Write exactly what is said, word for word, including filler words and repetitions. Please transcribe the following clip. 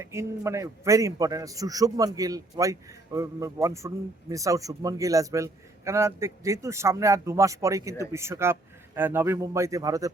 In মানে very important Shubman Gill, why one shouldn't miss out Shubman Gill as well? কেননা দেখ- যেহেতু সামনে আর দু মাস পরেই কিন্তু বিশ্বকাপ, আহ, নবী মুম্বাইতে ভারতের।